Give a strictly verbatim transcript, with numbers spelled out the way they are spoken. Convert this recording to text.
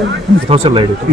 उठाओ sir light.